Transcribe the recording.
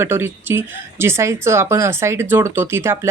कटोरीची जी size आपण side जोडतो तिथे आपल्याला.